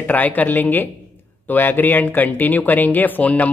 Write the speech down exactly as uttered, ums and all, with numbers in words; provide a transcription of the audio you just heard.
Try कर लेंगे। तो agree and continue करेंगे। Phone number.